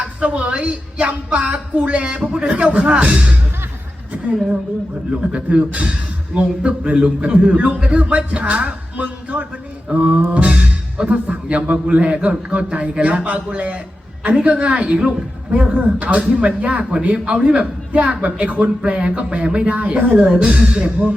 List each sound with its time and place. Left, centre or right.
0.0 s speech: right
5.3 s speech: right
10.4 s music: right
11.7 s speech: right
15.8 s speech: right
16.2 s speech: right